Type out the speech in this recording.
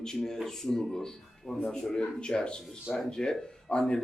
İçine sunulur. Ondan sonra içersiniz. Bence anne.